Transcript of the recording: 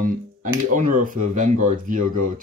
I'm the owner of a Vanguard VOGO